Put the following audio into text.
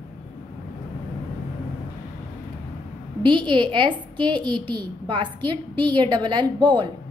BASKET basket, BALL ball.